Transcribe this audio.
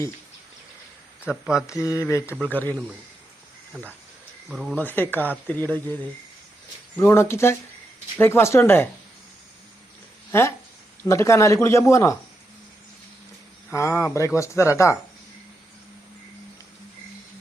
ചപ്പാത്തി vegetable കറിയാണെന്ന് കണ്ട. Bruno കാത്തിരിയുടെ. ബ്രൂണോക്ക് breakfast വേണ്ടേ? എന്നിട്ട് കനാലിൽ കുളിക്കാൻ പോവാനോ? ആ, ബ്രേക്ക്ഫാസ്റ്റ് തരാട്ടാ.